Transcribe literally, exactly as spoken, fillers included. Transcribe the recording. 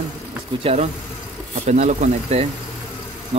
¿Escucharon? Apenas lo conecté. No.